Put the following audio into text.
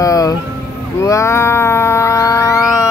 Wow.